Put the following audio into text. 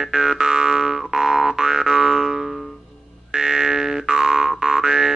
(no speech)